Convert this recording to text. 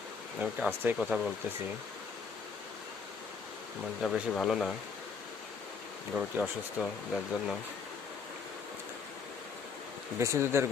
আমি একটু আস্তেই কথা বলতেছি, মনটা বেশি ভালো না, গরুটি অসুস্থ, যার জন্য। বেশি দুধের।